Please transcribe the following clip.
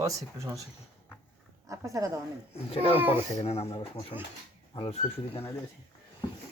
শিখবে, সমস্যা কি? আর পয়সা দাও অনেক। সেটা পরে সেখানে আমরা সমস্যা নেই, ভালো সুসুদি জানা দিয়েছি।